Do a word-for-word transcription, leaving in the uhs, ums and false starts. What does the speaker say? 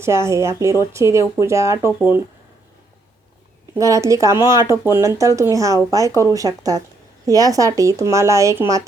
आहे. आपली रोजची देवपूजा आटोपून, घरातली कामं आटोपून नंतर तुम्ही हा उपाय करू शकतात. यासाठी तुम्हाला एक माती.